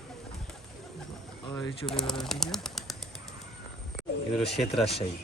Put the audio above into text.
ওই চলে গেল এদিকে। এগুলো শ্বেত রাজশাহী।